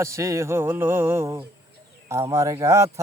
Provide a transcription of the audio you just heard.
সে হলো আমার গাথা।